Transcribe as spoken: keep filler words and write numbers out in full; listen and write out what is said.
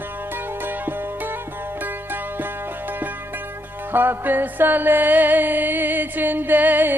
Hapishane içinde.